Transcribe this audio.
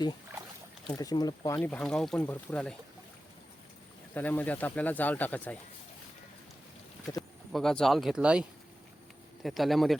आणि त्याच्यामुळे पाणी भांगावं पण भरपूर आलं आहे. या तल्यामध्ये आता आपल्याला जाल टाकायचं आहे. बघा, जाल घेतला आहे, त्या तल्यामध्ये.